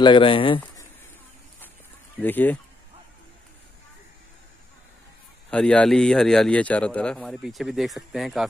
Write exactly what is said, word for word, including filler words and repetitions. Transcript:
लग रहे हैं। देखिए हरियाली ही हरियाली है चारों तरफ। हमारे पीछे भी देख सकते हैं काफी।